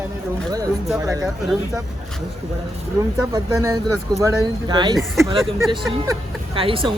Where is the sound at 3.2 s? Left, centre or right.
Centre.